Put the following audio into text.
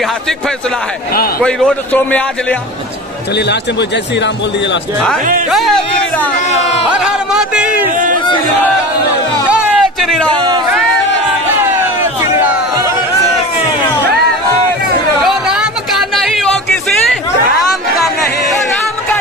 ऐतिहासिक फैसला है। कोई रोड शो में आज लिया। चलिए लास्ट में जय श्री राम बोल दीजिए लास्ट। जय श्री राम, हर हर मोदी, जय श्री राम, जय श्री राम। जो राम का नहीं वो किसी राम का नहीं। राम का।